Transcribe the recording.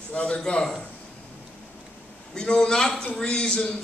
Father God, we know not the reason.